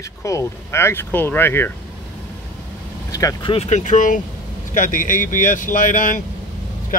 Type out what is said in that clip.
Ice cold, ice cold right here. It's got cruise control. It's got the ABS light on. It's got